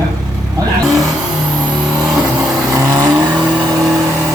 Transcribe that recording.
ถอยหลัง